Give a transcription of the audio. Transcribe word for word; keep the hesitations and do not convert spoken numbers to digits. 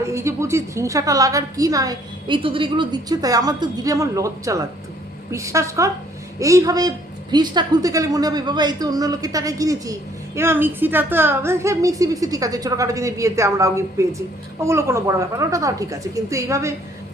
এই যে বলছি হিংসাটা লাগার কি নাই, এই তোদের এগুলো দিচ্ছে তাই আমার তো দিলে আমার লজ্জা লাগতো, বিশ্বাস কর। এইভাবে ফ্রিজটা খুলতে গেলে মনে হবে বাবা এই তো অন্য লোকের টাকায় কিনেছি, এবার মিক্সিটা তো হ্যাঁ মিক্সি মিক্সি ঠিক আছে, ছোটোখাটো জিনিস বিয়েতে আমরাও গিফট পেয়েছি, ওগুলো কোনো বড় ব্যাপার, ওটা তাও ঠিক আছে। কিন্তু এইভাবে।